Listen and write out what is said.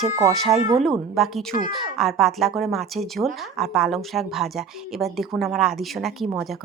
কষাই বলুন বা কিছু, আর পাতলা করে মাছের ঝোল আর পালং শাক ভাজা। এবার দেখুন আমার আদিসোনা কি মজা।